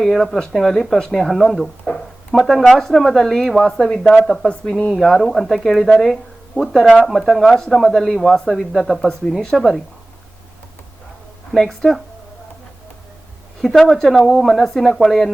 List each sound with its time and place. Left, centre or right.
0.0 s speech: centre
0.6 s speech: centre
7.5 s speech: centre
11.5 s speech: centre
13.6 s speech: centre